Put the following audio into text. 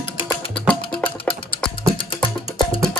(no speech)